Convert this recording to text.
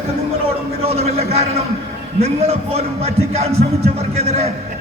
നിങ്ങളോടും വിരോധമില്ല. കാരണം നിങ്ങളെപ്പോലും പറ്റിക്കാൻ ശ്രമിച്ചവർക്കെതിരെ.